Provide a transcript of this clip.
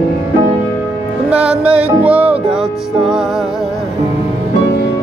The man-made world outside.